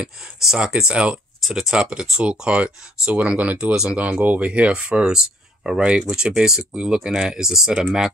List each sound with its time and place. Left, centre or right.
0.0 s speech: centre